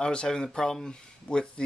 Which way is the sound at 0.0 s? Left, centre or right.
Centre.